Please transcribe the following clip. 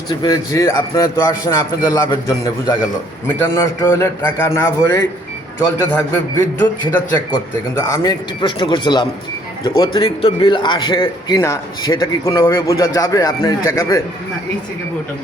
বুঝতে পেরেছি, আপনারা তো আসছেন আপনাদের লাভের জন্য, বোঝা গেল। মিটার নষ্ট হলে টাকা না ভরেই চলতে থাকবে বিদ্যুৎ, সেটা চেক করতে। কিন্তু আমি একটি প্রশ্ন করছিলাম যে অতিরিক্ত বিল আসে কি না, সেটা কি কোনোভাবে বোঝা যাবে আপনার চেক আপে? না, এই চেক আপে ওটা।